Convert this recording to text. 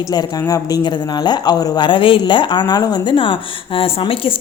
வீட்டில் இருக்காங்க அப்படிங்கிறதுனால அவர் வரவே இல்லை. ஆனாலும் வந்து நான் சமைக்க.